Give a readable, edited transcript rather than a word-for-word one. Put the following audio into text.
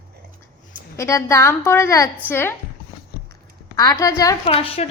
এটার দাম পড়ে যাচ্ছে 8,500।